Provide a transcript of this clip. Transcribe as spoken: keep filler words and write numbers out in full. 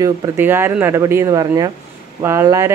പ്രതികാര നടപടിയെന്ന് പറഞ്ഞാൽ വളരെ.